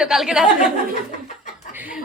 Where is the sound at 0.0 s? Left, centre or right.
Centre.